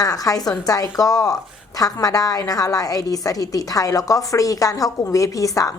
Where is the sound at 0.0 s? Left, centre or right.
Left.